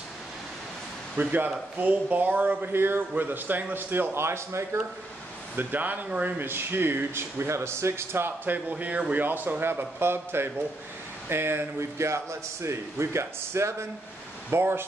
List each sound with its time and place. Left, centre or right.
1.1 s speech: right
2.7 s speech: right
5.6 s speech: right
6.3 s a man's voice: right
14.5 s speech: right